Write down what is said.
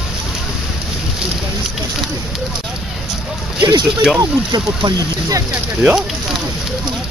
Kiedyś tutaj Wszyscy śpią? Komórkę podpalili. Jo?